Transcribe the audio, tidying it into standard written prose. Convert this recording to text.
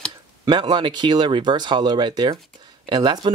Mount Lanakila Reverse Holo right there. And last but